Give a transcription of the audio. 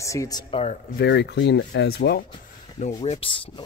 Seats are very clean as well. No rips, no